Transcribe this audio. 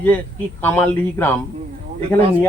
যে কি কামালডিহি গ্রাম, এখানে।